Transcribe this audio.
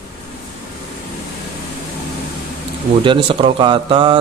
Kemudian scroll ke atas,